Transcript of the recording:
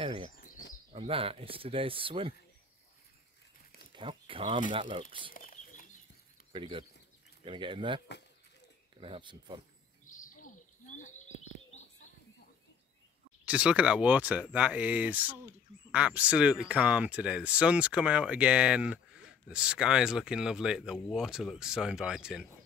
Area. And that is today's swim. Look how calm that looks. Pretty good. Gonna get in there. Gonna have some fun. Just look at that water. That is absolutely calm today. The sun's come out again. The sky's looking lovely. The water looks so inviting.